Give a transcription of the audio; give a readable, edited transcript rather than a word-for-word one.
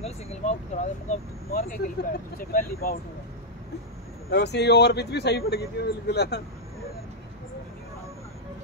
Single single में out करा दे, मतलब मार के खेल पाया तुझसे पहली बार आउट हुआ। वैसे ये ओवर पिच भी सही पड़ गई थी बिल्कुल।